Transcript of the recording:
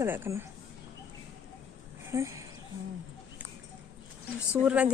ᱫᱟᱲᱮᱭᱟᱜ ᱠᱟᱱᱟ᱾ ᱦᱮᱸ? ᱥᱩᱨ ᱨᱮᱱᱟᱜ᱾